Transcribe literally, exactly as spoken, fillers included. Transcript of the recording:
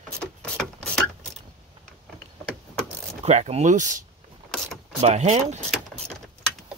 Crack them loose by hand.